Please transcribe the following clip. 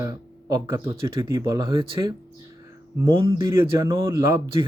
অজ্ঞাত চিঠি দিয়ে বলা হয়েছে, মন্দিরে যেন লাভ।